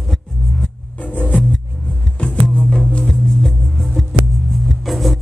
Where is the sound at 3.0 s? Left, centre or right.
Centre.